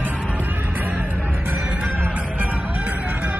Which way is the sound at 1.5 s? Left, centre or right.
Right.